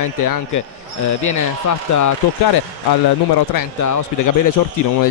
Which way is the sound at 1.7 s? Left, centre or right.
Left.